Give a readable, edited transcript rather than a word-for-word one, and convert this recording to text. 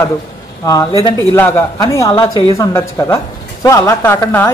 కాదు, లేదంటే ఇలాగా అని అలా చేసి ఉండొచ్చు కదా. సో అలా కాకుండా.